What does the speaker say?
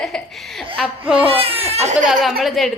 അപ്പോൾ നമ്മളിത്.